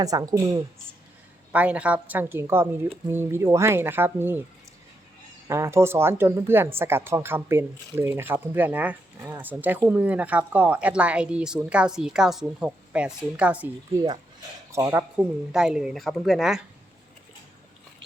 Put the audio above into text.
อนๆสั่งคู่มือ ไปนะครับ ช่างเก่งก็มีวิดีโอให้นะครับ มี โทรสอนจนเพื่อนๆ สกัดทองคำเป็นเลยนะครับเพื่อนๆนะสนใจคู่มือนะครับก็แอดไลน์ ID 0949068094 เพื่อ ขอรับคู่มือได้เลยนะครับเพื่อนๆนะ